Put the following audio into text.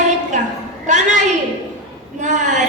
आहेत का? का नाही? नाही.